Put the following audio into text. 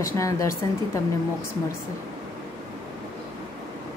કૃષ્ણના દર્શનથી તમને મોક્ષ મળશે.